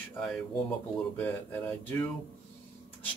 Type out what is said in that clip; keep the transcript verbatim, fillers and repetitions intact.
I warm up a little bit, and I do